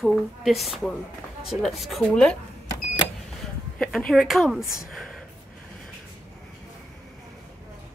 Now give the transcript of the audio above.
Call this one. So let's call it. And here it comes.